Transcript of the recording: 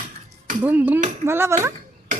Boom boom, বলা বলা।